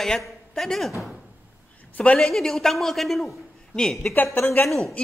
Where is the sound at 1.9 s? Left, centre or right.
Left.